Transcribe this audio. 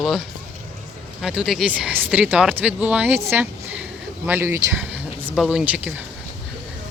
А тут якийсь стріт-арт відбувається. Малюють з балончиків.